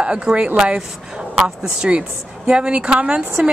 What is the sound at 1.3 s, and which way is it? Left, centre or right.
Speech, centre.